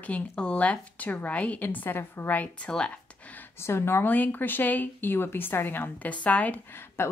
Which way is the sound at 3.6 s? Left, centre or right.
Left.